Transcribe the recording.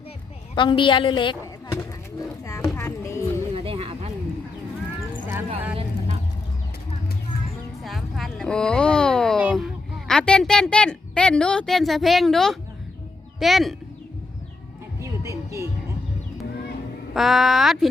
ปองเบียร์หรือเล็ก 3,000 เด้ มันมาได้5,000 มึง3,000 มึง3,000 แล้ว โอ้ เอาเต้นเต้นเต้นเต้นดู เต้นใส่เพลงดู เต้น ให้ปิ้วเต้นเก่งนะ ปาดพี่